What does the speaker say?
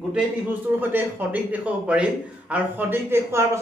গোটেই ত্ৰিভুজটোৰ সৈতে সদৃশ দেখুৱাব পাৰিম। আৰু সদৃশ দেখুওৱাৰ পাছত।